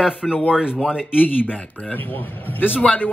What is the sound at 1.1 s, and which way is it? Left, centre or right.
A man's voice, left.